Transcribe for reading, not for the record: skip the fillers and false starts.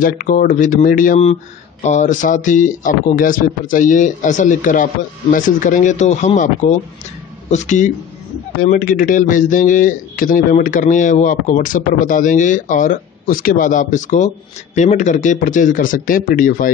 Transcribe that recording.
Subject code with medium और साथ ही आपको गैस पेपर चाहिए, ऐसा लिखकर आप मैसेज करेंगे तो हम आपको उसकी पेमेंट की डिटेल भेज देंगे। कितनी पेमेंट करनी है वो आपको व्हाट्सएप पर बता देंगे और उसके बाद आप इसको पेमेंट करके परचेज कर सकते हैं PDF file.